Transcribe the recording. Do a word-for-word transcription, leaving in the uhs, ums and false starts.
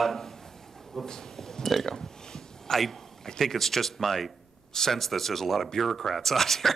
Oops. There you go. I, I think it's just my sense that there's a lot of bureaucrats out here.